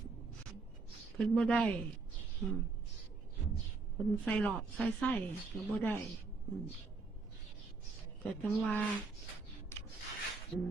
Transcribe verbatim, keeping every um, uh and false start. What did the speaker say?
เพิ่นบ่ได้อืม เพิ่นใส่หลอบใส่ไส้ก็บ่ได้อืม ก็จังว่า อืม